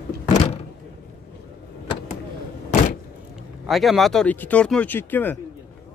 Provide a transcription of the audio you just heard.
Aka, motor 2.4 mi, 3.2 mi?